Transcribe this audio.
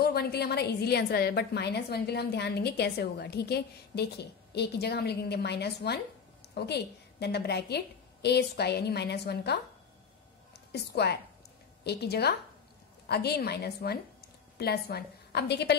और 1 के लिए हमारा इजीली आंसर आ जाएगा, बट -1 के लिए हम ध्यान देंगे कैसे होगा, ठीक है। देखिए ए की जगह हम लिखेंगे -1, okay, then the bracket a square यानी -1 का स्क्वायर, ए की जगह अगेन -1 प्लस 1। अब देखिए पहले।